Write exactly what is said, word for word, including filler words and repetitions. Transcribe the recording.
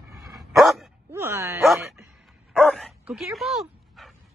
What? Go get your ball.